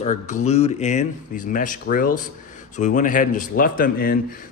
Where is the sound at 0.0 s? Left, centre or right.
Centre.